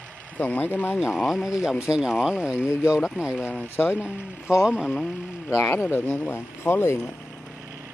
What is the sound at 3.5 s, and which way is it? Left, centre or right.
Speech, left.